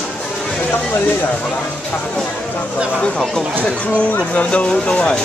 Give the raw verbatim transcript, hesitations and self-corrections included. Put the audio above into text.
燈嗰啲一樣㗎啦，差唔多。要求高，即係 crew 咁樣都都係。